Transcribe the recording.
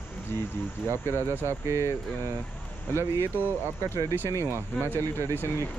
जी जी जी, आपके राजा साहब के मतलब ये तो आपका ट्रेडिशन ही हुआ, हिमाचली ट्रेडिशन।